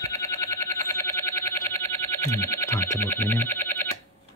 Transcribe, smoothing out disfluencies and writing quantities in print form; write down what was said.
ถ่านจะหมดไหมเนี่ย